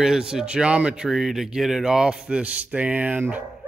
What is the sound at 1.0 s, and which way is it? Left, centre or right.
Speech, centre.